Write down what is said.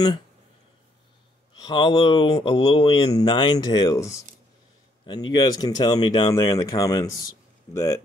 Holo Alolan Ninetales. And you guys can tell me down there in the comments that